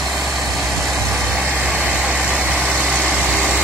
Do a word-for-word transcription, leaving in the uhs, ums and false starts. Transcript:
(no speech)